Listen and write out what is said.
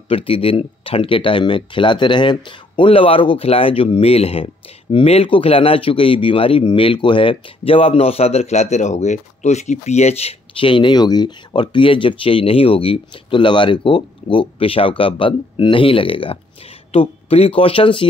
प्रतिदिन ठंड के टाइम में खिलाते रहें। उन लवारों को खिलाएं जो मेल हैं। मेल को खिलाना है, चूँकि ये बीमारी मेल को है। जब आप नौसादर खिलाते रहोगे तो इसकी पीएच चेंज नहीं होगी और पीएच जब चेंज नहीं होगी तो लवारे को वो पेशाब का बंद नहीं लगेगा। तो प्रिकॉशंस।